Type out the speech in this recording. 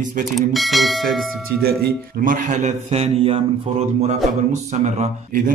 بالنسبة للمستوى السادس ابتدائي، المرحلة الثانية من فروض المراقبة المستمرة. إذا.